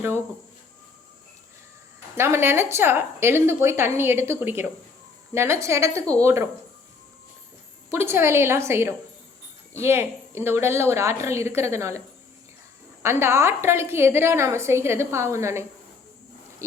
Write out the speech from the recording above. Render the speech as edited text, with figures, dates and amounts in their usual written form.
துரோகம். நாம் நினச்சா எழுந்து போய் தண்ணி எடுத்து குடிக்கிறோம், நினச்ச இடத்துக்கு ஓடுறோம், பிடிச்ச வேலையெல்லாம் செய்கிறோம். ஏன்? இந்த உடலில் ஒரு ஆற்றல் இருக்கிறதுனால. அந்த ஆற்றலுக்கு எதிராக நாம் செய்கிறது பாவம் தானே.